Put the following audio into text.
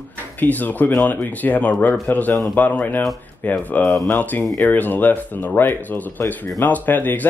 Pieces of equipment on it. You can see I have my rudder pedals down on the bottom right now. We have mounting areas on the left and the right, as well as a place for your mouse pad. The exact